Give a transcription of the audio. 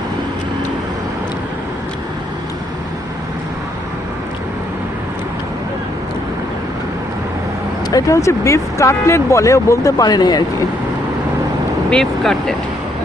এটা হচ্ছে beef cutlet বলে, ও বলতে পারে নাই আর কি, বিফ কাটলেট।